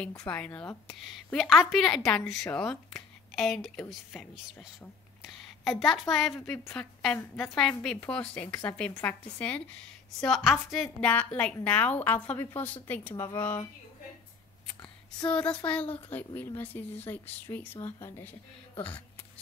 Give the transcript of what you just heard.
Been crying a lot. I've been at a dance show and it was very stressful. And that's why I haven't been posting, because I've been practicing. So after that, like now, I'll probably post something tomorrow. So that's why I look like really messy. There's like streaks on my foundation. Ugh.